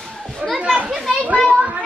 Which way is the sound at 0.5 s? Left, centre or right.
Right.